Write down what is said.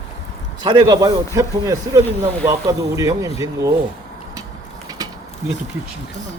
사례가 봐요. 태풍에 쓰러진 나무가 아까도 우리 형님 빈 거. 이것도 불 지금 켰나?